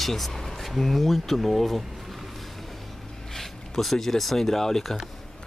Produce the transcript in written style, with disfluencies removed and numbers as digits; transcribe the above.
Muito novo. Possui direção hidráulica.